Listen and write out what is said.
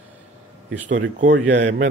Ιστορικό για εμένα.